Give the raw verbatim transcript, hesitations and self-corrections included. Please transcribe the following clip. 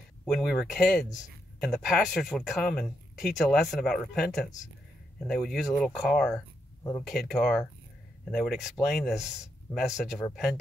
When we were kids, and the pastors would come and teach a lesson about repentance, and they would use a little car, a little kid car, and they would explain this message of repentance.